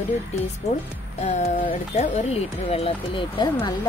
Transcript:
1 teaspoon എടുത്ത് 1 litre വെള്ളത്തിലിട്ട് നല്ല